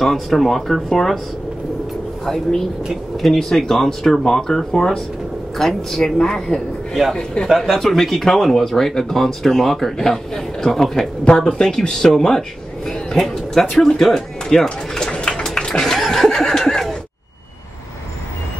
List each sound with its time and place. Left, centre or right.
0.0 s speech: centre
3.2 s speech: centre
7.4 s a man's voice: centre
7.8 s speech: centre
11.2 s speech: centre
15.4 s a sound: centre